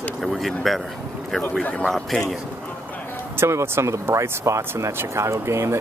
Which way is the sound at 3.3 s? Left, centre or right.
Right.